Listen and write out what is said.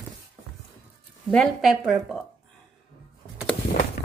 Bell pepper po.